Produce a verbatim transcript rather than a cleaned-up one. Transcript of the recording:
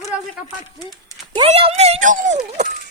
Burası kapattı. Ya yanlış.